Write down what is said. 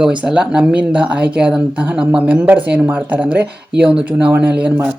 ಭಾಗವಹಿಸಲ್ಲ. ನಮ್ಮಿಂದ ಆಯ್ಕೆಯಾದಂತಹ ನಮ್ಮ ಮೆಂಬರ್ಸ್ ಏನು ಮಾಡ್ತಾರೆ ಅಂದರೆ, ಈ ಒಂದು ಚುನಾವಣೆಯಲ್ಲಿ ಏನು ಮಾಡ್ತಾರೆ?